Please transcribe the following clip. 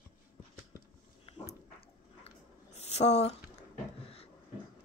4.